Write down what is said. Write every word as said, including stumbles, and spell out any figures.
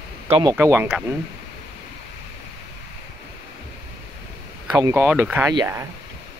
Có một cái hoàn cảnh không có được khá giả.